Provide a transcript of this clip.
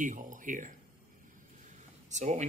Keyhole here. So what we